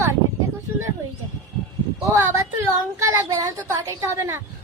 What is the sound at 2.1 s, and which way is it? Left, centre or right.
Child singing, right.